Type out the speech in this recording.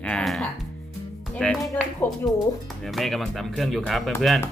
ค่ะ แต่ แม่กำลังโขลกอยู่ เดี๋ยวแม่กำลังตำเครื่องอยู่ครับเพื่อน